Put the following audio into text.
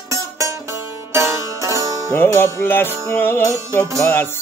Το πλαστό το.